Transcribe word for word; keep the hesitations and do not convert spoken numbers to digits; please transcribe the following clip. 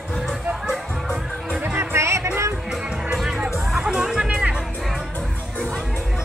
เดี๋ยวพาไปแป๊บนึง เอาขนมกันไหมล่ะ